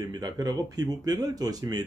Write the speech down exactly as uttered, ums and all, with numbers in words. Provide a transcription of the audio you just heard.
됩니다. 그리고 피부병을 조심해야